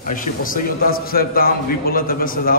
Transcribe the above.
A ještě poslední otázku se ptám, kdy podle tebe se